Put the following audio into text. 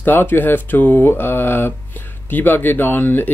Start, you have to debug it on